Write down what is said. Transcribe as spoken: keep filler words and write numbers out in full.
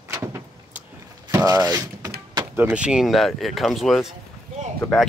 Uh, the machine that it comes with, the back.